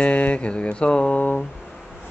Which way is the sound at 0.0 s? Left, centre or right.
Left.